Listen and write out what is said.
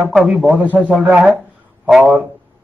आपका अभी बहुत अच्छा चल रहा है और।